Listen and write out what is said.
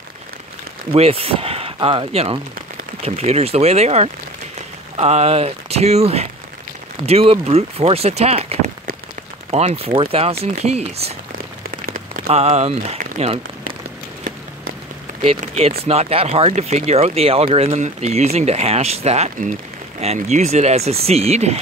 with, you know, computers the way they are, to do a brute force attack on 4,000 keys. You know, it's not that hard to figure out the algorithm that they're using to hash that and use it as a seed.